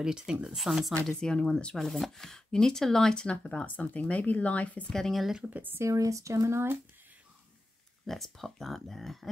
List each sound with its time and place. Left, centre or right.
0.0 s speech: centre
1.2 s speech: centre
3.3 s speech: left
4.8 s speech: centre
5.5 s speech: right
5.8 s speech: right
8.1 s speech: centre